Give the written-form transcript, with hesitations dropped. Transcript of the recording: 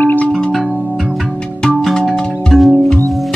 (no speech)